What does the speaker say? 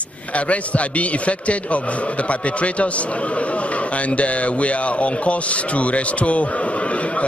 Arrests are being effected of the perpetrators, and we are on course to restore.